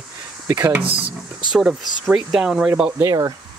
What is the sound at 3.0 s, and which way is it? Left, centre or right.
Speech, right.